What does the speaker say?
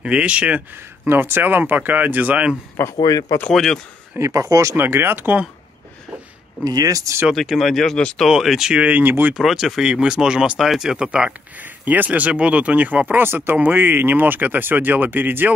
Вещи. Но в целом пока дизайн подходит и похож на грядку. Есть все-таки надежда, что HOA не будет против, и мы сможем оставить это так. Если же будут у них вопросы, то мы немножко это все дело переделаем.